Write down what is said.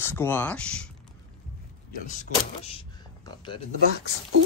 Squash. You have squash. Pop that in the box. Ooh.